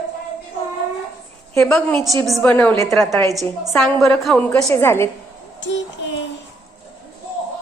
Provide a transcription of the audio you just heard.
हे बघ, मी चिप्स बनवलेत रताळ्याचे. सांग बरं, खाऊन कसे झालेत? ठीक आहे.